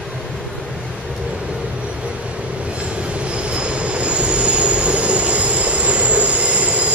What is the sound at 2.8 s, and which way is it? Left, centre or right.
Train, right.